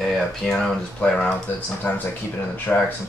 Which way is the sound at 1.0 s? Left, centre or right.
Left.